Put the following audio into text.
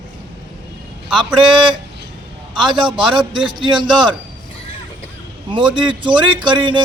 આપણે આજ આ ભારત દેશની અંદર મોદી ચોરી કરીને.